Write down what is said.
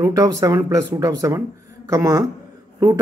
Root of 7 plus root of 7 comma root.